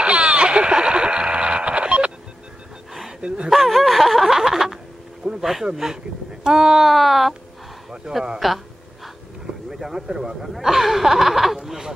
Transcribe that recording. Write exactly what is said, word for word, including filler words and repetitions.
この場所は見えるけどね。ああ。場所は。そっか。初めて上がったらわかんない。こんな場所。